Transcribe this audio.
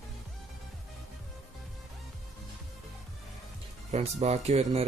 friends, ബാക്കി വരുന്ന